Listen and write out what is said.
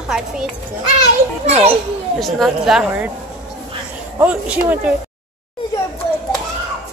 Hard for you to do? No, it's not that hard. Oh, she went through it.